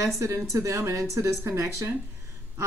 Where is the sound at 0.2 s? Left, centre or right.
Right.